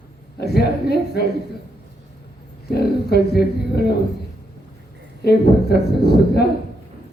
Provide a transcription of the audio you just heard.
असे अनेक कार्यक्रम त्या लोकांच्या जीवनामध्ये एक प्रकारचं सुद्धा.